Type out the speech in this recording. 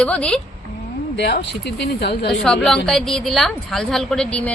দেবো দি? দাও, শীতের দিনে ঝাল ঝাল। সব লঙ্কাই দিয়ে দিলাম, ঝাল ঝাল করে ডিমের।